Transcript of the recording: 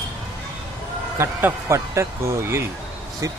கட்டப்பட்ட கோயில்.